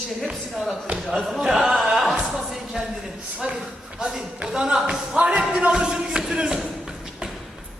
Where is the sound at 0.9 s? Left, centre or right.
Centre.